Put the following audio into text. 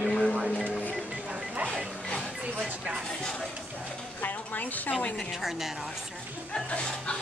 Okay, let's see what you got. I don't mind showing And you can turn that off, sir.